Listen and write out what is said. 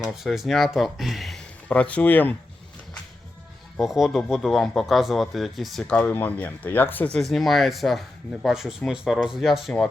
Все знято. Працюємо. По ходу буду вам показувати якісь цікаві моменти. Як все це знімається, не бачу смисла роз'яснювати.